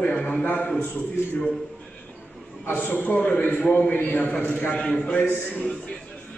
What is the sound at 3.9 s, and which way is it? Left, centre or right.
Speech, left.